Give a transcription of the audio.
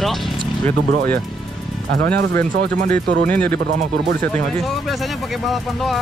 Gitu bro ya. Asalnya harus bensol, cuman diturunin jadi Pertamax Turbo, di setting lagi. Bensol biasanya pakai balapan doang.